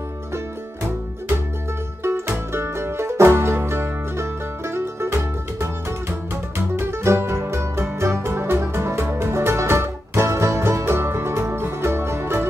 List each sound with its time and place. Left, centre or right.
2.0 s music: right
6.8 s music: right